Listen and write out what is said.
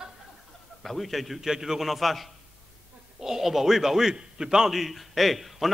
Bah oui, quai tu veux qu'on en fache ? Oh, bah oui, bah oui, tu penses, dis, eh, on